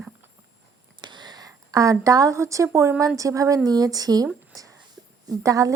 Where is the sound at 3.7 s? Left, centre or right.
Right.